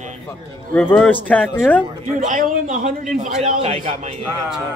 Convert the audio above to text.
Reverse Cacnea. Dude, I owe him $105. I got my.